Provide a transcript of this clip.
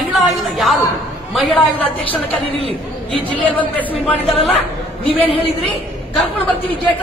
ಮಹಿಳಾ ಆಯೋಗದ ಯಾರು? ಮಹಿಳಾ ಆಯೋಗದ ಅಧ್ಯಕ್ಷನ ಕರೀರಿ. ಈ ಜಿಲ್ಲೆಯಲ್ಲಿ ಒಂದು ಪ್ರೆಸ್ ಮೀಟ್ ಮಾಡಿದಾರಲ್ಲ, ನೀವೇನ್ ಹೇಳಿದ್ರಿ? ಕರ್ಕೊಂಡು ಬರ್ತೀವಿ ಗೇಟ್.